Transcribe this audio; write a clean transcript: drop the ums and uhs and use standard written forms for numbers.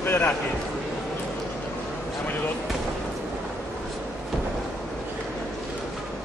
Vagy a rákér. Nem hagyod ott.